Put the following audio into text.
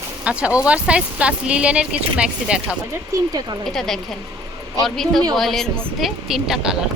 আচ্ছা, over size plus লিলেনের কিছু maxi দেখাবো। এটার তিনটা কালার। এটা দেখেন, অরবিন্দ বয়েলের মধ্যে তিনটা কালার।